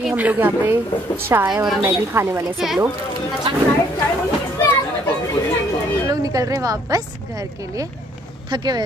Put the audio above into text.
हम लोग यहाँ पे चाय और मैगी खाने वाले सब लोग। हम लोग निकल रहे हैं वापस घर के लिए, थके हुए।